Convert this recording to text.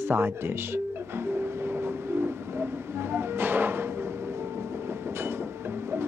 Side dish.